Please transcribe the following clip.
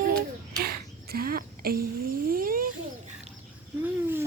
จ๊ะเอ๋